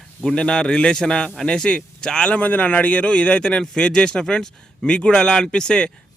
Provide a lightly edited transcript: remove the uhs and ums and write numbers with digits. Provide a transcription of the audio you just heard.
గుండెనా, రిలేషనా అనేసి చాలామంది నన్ను అడిగారు. ఇదైతే నేను ఫేస్ చేసిన ఫ్రెండ్స్. మీకు కూడా అలా అనిపిస్తే.